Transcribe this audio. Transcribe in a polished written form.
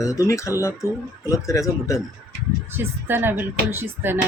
तुम्ही खाल्ला तो गलत करायचं मटण. शिस्त ना, बिलकुल शिस्त नाही.